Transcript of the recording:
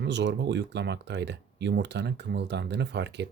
Zorba uyuklamaktaydı. Yumurtanın kımıldandığını fark etti.